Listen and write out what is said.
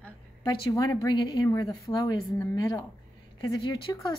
But you want to bring it in where the flow is in the middle. Because if you're too close